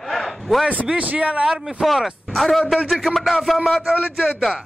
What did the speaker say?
Waa Special Army Force. Aroo daljirka ma dhaafaa maad oola jeedaa?